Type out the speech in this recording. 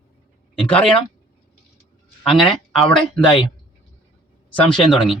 എനിക്കറിയണം. അങ്ങനെ അവിടെ എന്തായി? സംശയം തുടങ്ങി.